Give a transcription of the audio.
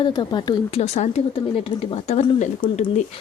పాటు ఇంట్లో శాంతియుతమైనటువంటి వాతావరణం నెలకొంటుంది.